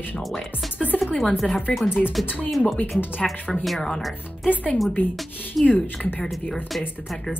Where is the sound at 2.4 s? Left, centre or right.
Centre.